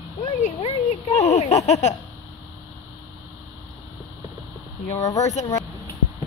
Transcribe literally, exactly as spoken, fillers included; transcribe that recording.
Woogie, where are you going? You gonna reverse it and run?